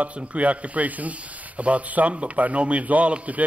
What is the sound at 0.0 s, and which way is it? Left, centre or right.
Speech, right.